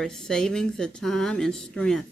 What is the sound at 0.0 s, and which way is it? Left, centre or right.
Speech, centre.